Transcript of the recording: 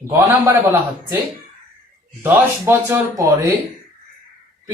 গ নাম্বারে বলা হচ্ছে 10 বছর পরে।